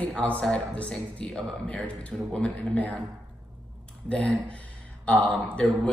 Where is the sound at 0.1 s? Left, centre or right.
Left.